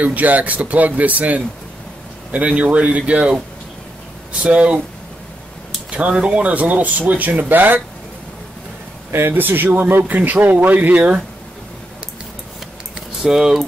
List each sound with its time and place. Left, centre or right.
0.0 s speech: right
5.9 s speech: right
9.3 s speech: right
13.2 s speech: centre